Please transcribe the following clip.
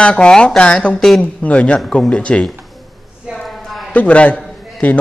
Ta có cái thông tin người nhận cùng địa chỉ. Tích vào đây.